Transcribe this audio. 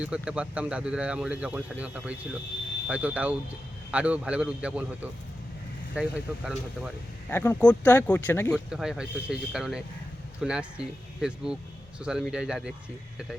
করতে পারতাম দাদুদের আমলে যখন স্বাধীনতা হয়েছিল, হয়তো তাও আরও ভালো করে উদযাপন হতো, তাই হয়তো কারণ হতে পারে। এখন করতে হয়, করছে নাকি? করতে হয় হয়তো, সেই কারণে শুনে আসছি, ফেসবুক সোশ্যাল মিডিয়ায় যা দেখছি সেটাই।